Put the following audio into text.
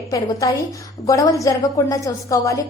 పెరుగుతాయి. గొడవలు జరగకుండా చూసుకోవాలి.